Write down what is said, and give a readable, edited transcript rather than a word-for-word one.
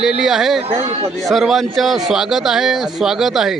आलेली आहे. सर्वांचं स्वागत आहे, स्वागत आहे.